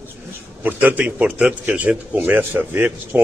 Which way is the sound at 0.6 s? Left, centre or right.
Right.